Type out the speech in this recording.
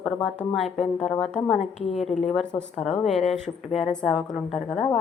సుప్రభాతం అయిపోయిన తర్వాత మనకి రిలీవర్స్ వస్తారు, వేరే షిఫ్ట్ వేరే సేవకులు ఉంటారు కదా.